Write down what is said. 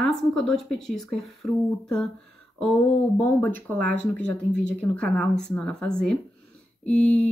Máximo que eu dou de petisco é fruta ou bomba de colágeno, que já tem vídeo aqui no canal ensinando a fazer. E.